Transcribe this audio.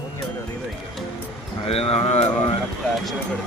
ആക്ഷനൊക്കെ.